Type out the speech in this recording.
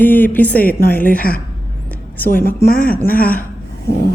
ที่พิเศษหน่อยเลยค่ะ สวยมากๆนะคะโอ้